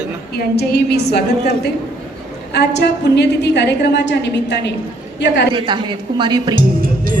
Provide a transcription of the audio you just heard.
यांचेही मी स्वागत करते. आजच्या पुण्यतिथी कार्यक्रमाच्या निमित्ताने या कार्यात आहेत कुमारी प्रिया.